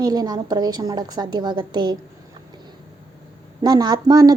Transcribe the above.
ಮೇಲೆ ನಾನು ಪ್ರವೇಶ ಮಾಡೋಕ್ಕೆ ಸಾಧ್ಯವಾಗತ್ತೆ. ನನ್ನ ಆತ್ಮ ಅನ್ನೋದು.